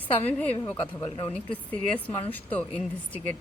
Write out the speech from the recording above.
সামি ভাই এভাবে কথা বলে না, উনি একটু সিরিয়াস মানুষ তো, ইনভেস্টিগেট।